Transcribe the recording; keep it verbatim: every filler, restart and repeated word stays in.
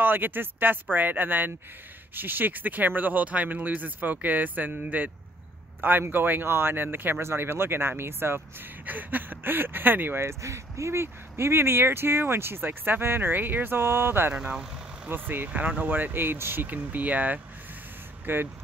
I get des- desperate, and then she shakes the camera the whole time and loses focus, and it I'm going on and the camera's not even looking at me. So anyways, maybe, maybe in a year or two when she's like seven or eight years old, I don't know. We'll see. I don't know what age she can be a good